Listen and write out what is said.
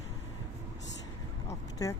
Аптека.